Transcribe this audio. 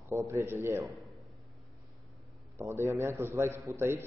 Ako ovo prijeđe lijevo. Pa onda imam 1 kroz 2x puta y.